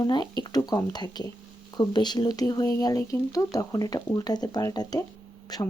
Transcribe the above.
একটু কম থাকে। খুব বেশি লতি হয়ে গেলে কিন্তু তখন এটা উল্টাতে পাল্টাতে।